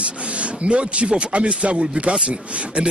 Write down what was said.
No chief of army staff will be passing. And the